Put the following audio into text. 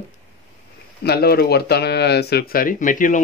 நல்ல ஒரு ஒர்த்தான silk saree. Material.